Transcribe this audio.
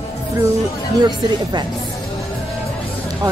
through New York City events.